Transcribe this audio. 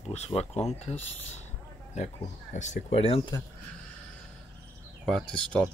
Bússola Contest, Eco ST40, 4 stop.